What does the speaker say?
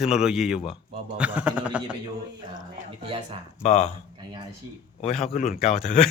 คโนโลยีอยู่บ่ บ่ บ่ บ่ เทคโนโลยีไปอยู่วิทยาศาสตร์ บ่ การงานอาชีพ โอ้ย เฮาคือรุ่นเก่าแท้เฮ้ย